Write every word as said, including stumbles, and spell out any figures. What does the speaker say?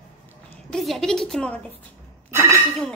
Друзья, берегите молодость, берегите юность.